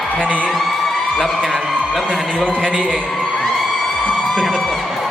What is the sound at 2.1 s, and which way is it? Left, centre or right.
Speech, left.